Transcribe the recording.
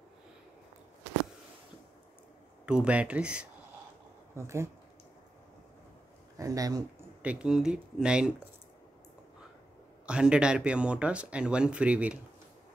Two batteries, okay, and I am taking the 900 RPM motors and one free wheel.